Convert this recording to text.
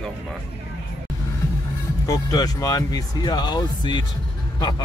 Nochmal. Guckt euch mal an, wie es hier aussieht.